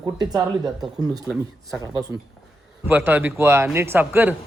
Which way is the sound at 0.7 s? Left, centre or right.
Centre.